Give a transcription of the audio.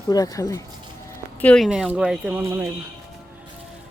পুরা খালি, কেউই নেই আমার বাড়িতে এমন মনে হয়।